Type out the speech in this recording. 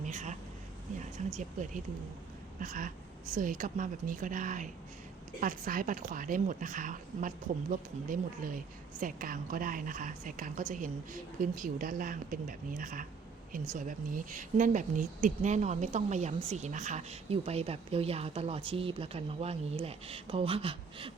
ไหมคะ เนี่ยช่างเจี๊ยบเปิดให้ดูนะคะ เสยกลับมาแบบนี้ก็ได้ ปัดซ้ายปัดขวาได้หมดนะคะ มัดผมรวบผมได้หมดเลย แสกกลางก็ได้นะคะ แสกกลางก็จะเห็นพื้นผิวด้านล่างเป็นแบบนี้นะคะ เห็นสวยแบบนี้ แน่นแบบนี้ติดแน่นอนไม่ต้องมาย้ำสีนะคะ อยู่ไปแบบยาวๆตลอดชีพแล้วกันมาว่างี้แหละ เพราะว่า